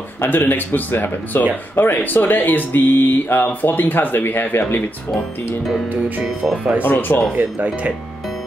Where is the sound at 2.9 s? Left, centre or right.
Left.